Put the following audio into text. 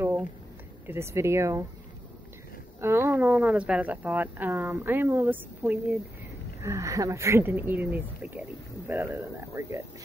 Do this video. Oh no, not as bad as I thought. I am a little disappointed that my friend didn't eat any spaghetti, but other than that, we're good.